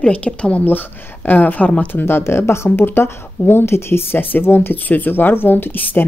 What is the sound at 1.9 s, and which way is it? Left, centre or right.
Speech, left.